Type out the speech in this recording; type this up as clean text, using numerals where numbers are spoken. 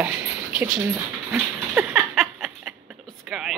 Kitchen. Those guys.